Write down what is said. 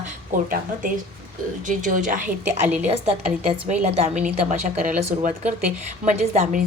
कोर्टामध्ये जे जज आहेत ते आलेले असतात आणि त्याच वेळेला दामिनी तमाशा करायला सुरुवात करते. म्हणजेच दामिनी.